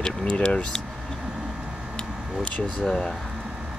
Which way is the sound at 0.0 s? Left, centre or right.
Left.